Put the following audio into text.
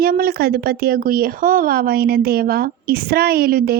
సైన్యములకు అధిపతియగు యెహోవావైన దేవా, ఇశ్రాయేలు.